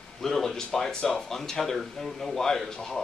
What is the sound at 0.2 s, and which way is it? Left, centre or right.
Speech, centre.